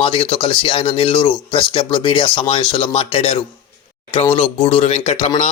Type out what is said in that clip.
మాదిగతో కలిసి ఆయన నెల్లూరు ప్రెస్ క్లబ్లో మీడియా సమావేశంలో మాట్లాడారు. కార్యక్రమంలో గూడూరు వెంకటరమణ,